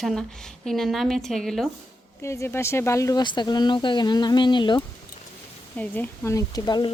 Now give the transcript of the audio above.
না এখানে নামিয়ে থেকে গেল। তো এই যে পাশে বালুর বস্তাগুলো নৌকা এখানে নামিয়ে নিল। এই যে অনেকটি বালুর।